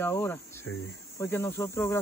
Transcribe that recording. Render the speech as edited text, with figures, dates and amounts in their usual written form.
Ahora. Sí. Porque nosotros,